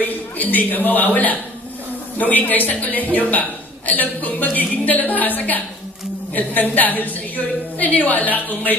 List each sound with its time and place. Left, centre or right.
0.0 s a man's voice: left